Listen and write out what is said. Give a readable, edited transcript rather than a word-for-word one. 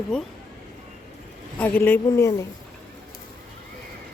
আগে লেবু নিয়ে নেই।